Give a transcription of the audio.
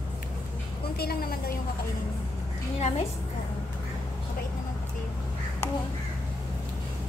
Kunti lang naman daw yung kakainin niya. Ninamis? Oo. Mabait naman kasi yun. Oo.